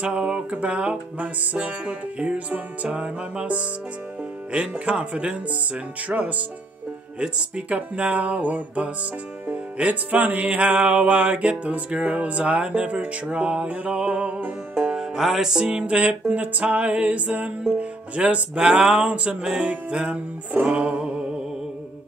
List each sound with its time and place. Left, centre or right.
0.0 s music: right
4.5 s speech: right
6.0 s music: right
14.8 s music: centre
15.1 s music: centre
15.8 s music: right